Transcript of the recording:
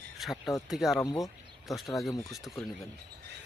7টার থেকে আরম্ভ, 10টার আগে মুখস্থ করে নেবেন।